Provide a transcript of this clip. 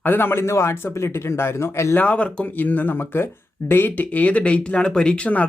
അത് നമ്മൾ ഇന്ന് വാട്സപ്പിൽ ഇട്ടിട്ടുണ്ടായിരുന്നു. എല്ലാവർക്കും ഇന്ന് നമുക്ക് ഡേറ്റ്, ഏത് ഡേറ്റിലാണ് പരീക്ഷ.